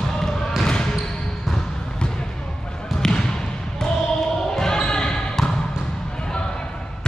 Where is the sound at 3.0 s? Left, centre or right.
Centre.